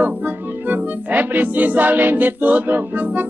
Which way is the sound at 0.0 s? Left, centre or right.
Right.